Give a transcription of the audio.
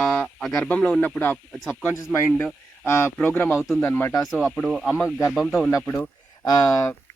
ఆ గర్భంలో ఉన్నప్పుడు ఆ sub conscious mind programme అవుతుంది అనమాట. సో అప్పుడు అమ్మ గర్భంతో ఉన్నప్పుడు.